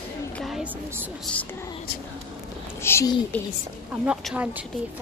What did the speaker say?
Guys, I'm so scared. She is. I'm not trying to be.